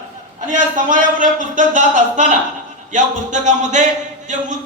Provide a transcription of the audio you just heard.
आणि या समाजावर हे पुस्तक जात असताना या पुस्तकामध्ये जे